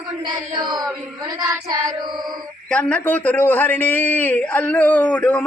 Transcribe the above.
గుండెల్లో మిమ్మును దాచారు. కన్న కూతురు హరిణి అల్లుడు.